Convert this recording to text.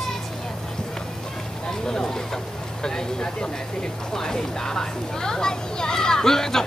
不是，走。